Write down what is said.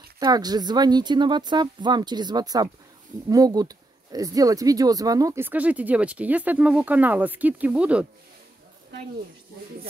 Также звоните на WhatsApp, вам через WhatsApp могут сделать видеозвонок. И скажите, девочки, если от моего канала скидки будут? Конечно.